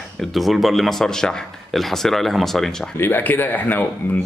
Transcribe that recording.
ال developer له مسار شحن، الحصيرة لها مسارين شحن. يبقى كده إحنا من.